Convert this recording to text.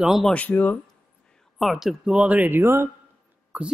Zaman başlıyor. Artık dualar ediyor. Kızı.